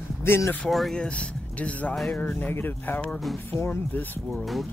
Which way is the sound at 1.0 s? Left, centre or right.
Left.